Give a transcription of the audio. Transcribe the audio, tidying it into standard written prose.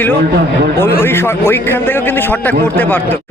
ওইখান থেকেও কিন্তু শটটা করতে পারতো।